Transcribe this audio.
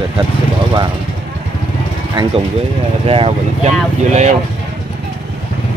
Thịt sẽ bỏ vào ăn cùng với rau và nước chấm dưa leo.